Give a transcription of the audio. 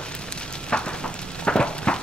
(no speech)